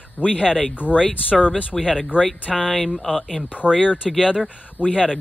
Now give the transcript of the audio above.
We had a great service. We had a great time in prayer together. We had a